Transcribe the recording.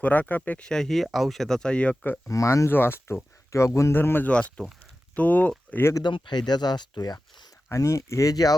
खुराकापेक्षाही औषधाचा एक मान जो असतो किंवा गुणधर्म जो असतो तो एकदम फायद्याचा असतो या. आणि हे जे.